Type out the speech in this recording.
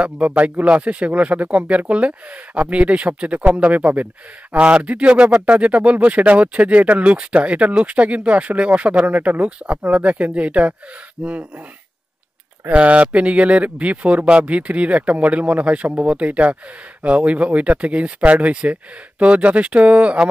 বাইকগুলো আছে সেগুলোর সাথে কম্পেয়ার করলে আপনি এটাই সবচেয়ে কম দামে পাবেন। আর দ্বিতীয় ব্যাপারটা যেটা বলবো সেটা হচ্ছে যে এটার লুকসটা কিন্তু আসলে অসাধারণ একটা লুকস। আপনারা দেখেন যে এটা পেনিগেলের V4 বা V3-র একটা মডেল মনে হয় সম্ভবত, এটা ওইটা থেকে ইন্সপায়ার্ড হয়েছে। তো যথেষ্ট।